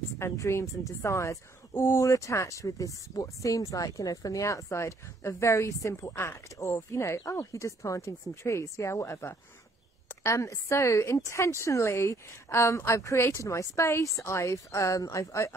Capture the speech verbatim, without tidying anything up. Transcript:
And dreams and desires, all attached with this, what seems like, you know, from the outside, a very simple act of, you know, oh, you're just planting some trees, yeah, whatever. Um, so intentionally, um, I've created my space. I've, um, I've, I,